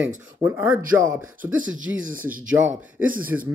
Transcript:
When our job, so this is Jesus' job. This is his